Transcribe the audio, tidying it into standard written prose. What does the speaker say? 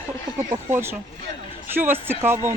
Поки походжу. Що у вас цікавого?